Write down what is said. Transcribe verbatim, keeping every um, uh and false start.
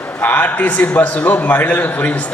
RTC బస్సులో మహిళలకు free ఇస్తాం.